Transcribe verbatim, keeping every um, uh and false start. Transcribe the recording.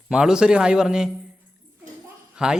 മാളൂസ് ഒരു ഹായ് പറഞ്ഞേ. ഹായ്.